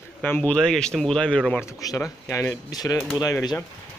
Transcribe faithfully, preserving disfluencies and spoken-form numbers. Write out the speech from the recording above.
Ben buğdaya geçtim. Buğday veriyorum artık kuşlara. Yani bir süre buğday vereceğim.